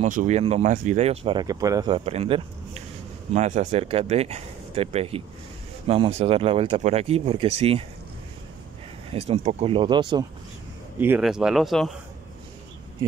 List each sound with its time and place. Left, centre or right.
0.0 s speech: right
9.1 s speech: right
11.0 s speech: centre